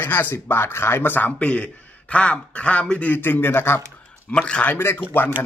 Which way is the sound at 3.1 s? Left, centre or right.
Left.